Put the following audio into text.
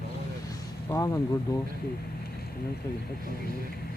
빨간 물도 전형적인 색상으로.